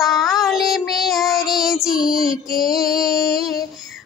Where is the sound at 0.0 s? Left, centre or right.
Centre.